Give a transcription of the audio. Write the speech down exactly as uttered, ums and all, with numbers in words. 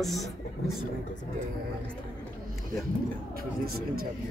Yeah, yeah. To this interview.